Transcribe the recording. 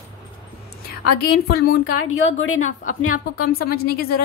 Again full moon card, you are good enough. अपने आप को कम समझने की जरूरत।